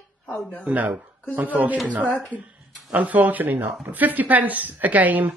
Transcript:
Oh, no. No, unfortunately not. Working. Unfortunately not. But 50 pence a game.